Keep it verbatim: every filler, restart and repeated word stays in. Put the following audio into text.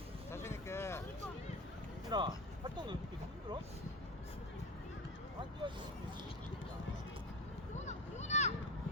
자신 있게. 유진아, 활동 연습 힘들어? 안 뛰어야지.